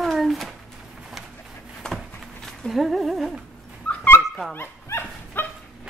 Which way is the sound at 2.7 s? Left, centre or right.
Centre.